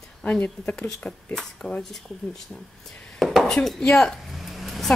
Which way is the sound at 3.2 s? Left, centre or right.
Centre.